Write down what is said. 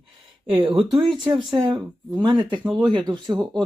Готується все, у мене технологія до всього.